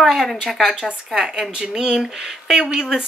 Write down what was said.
Go ahead and check out Jessica and Jeanine. They will be listed.